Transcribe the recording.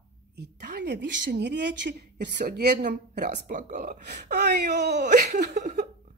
I dalje više ni riječi jer se odjednom rasplakala. Ajoj!